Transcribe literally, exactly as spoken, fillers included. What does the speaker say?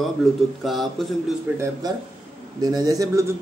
Bluetooth का, आपको simply उस पर टैप कर देना है। जैसे ब्लूटूथ।